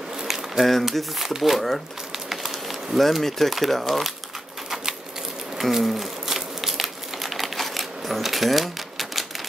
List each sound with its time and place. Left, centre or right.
0.2 s a sound: centre
0.9 s crumpling: centre
3.0 s speech: centre
5.6 s crumpling: centre